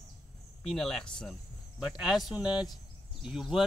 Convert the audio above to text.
penal action. But as soon as you work